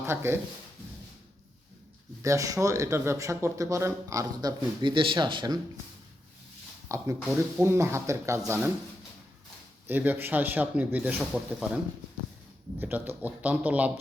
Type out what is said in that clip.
থাকে, দেশও এটার ব্যবসা করতে পারেন। আর যদি আপনি বিদেশে আসেন, আপনি পরিপূর্ণ হাতের কাজ জানেন, এই ব্যবসা এসে আপনি বিদেশও করতে পারেন। এটা তো অত্যন্ত লাভ।